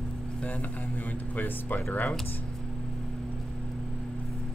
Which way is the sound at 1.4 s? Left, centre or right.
Left.